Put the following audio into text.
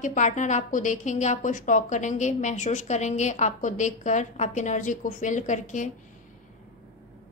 आपके पार्टनर आपको देखेंगे, आपको स्टॉक करेंगे, महसूस करेंगे आपको देखकर, आपकी एनर्जी को फील करके।